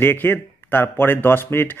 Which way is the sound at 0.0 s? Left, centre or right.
Left.